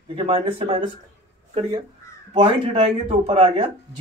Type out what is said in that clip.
देखिए माइनस से minus cut गया, पॉइंट हटाएंगे तो ऊपर आ गया।